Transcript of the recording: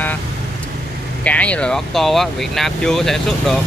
Cá như là Octo á, Việt Nam chưa có sản xuất được.